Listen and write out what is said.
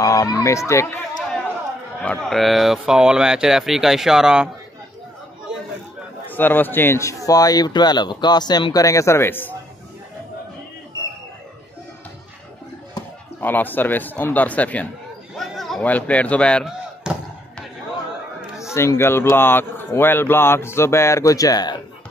Mistake but foul match, referee का इशारा। Service change 5-12, Qasim करेंगे service. आला सर्विस, उम्दा reception, well played Zubair. Single block, well block Zubair Gujjar.